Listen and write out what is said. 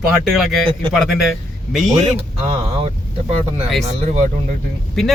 പാട്ടുകളൊക്കെ ഈ പടത്തിന്റെ മെയിൻ. ആ ഒറ്റ പാട്ട് തന്നെ നല്ലൊരു പാട്ട് കൊണ്ടിട്ട്. പിന്നെ.